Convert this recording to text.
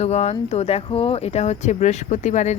তো দেখো এটা হচ্ছে বৃহস্পতিবারের।